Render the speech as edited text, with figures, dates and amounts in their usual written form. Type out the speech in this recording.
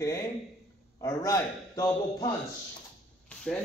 Okay. All right. Double punch. Bend.